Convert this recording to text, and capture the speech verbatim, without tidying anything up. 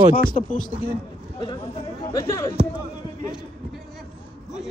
Past the post again.